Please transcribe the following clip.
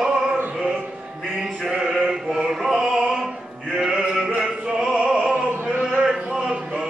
Մինչեւ որ ան երեւցաւ մէկ պատկառ։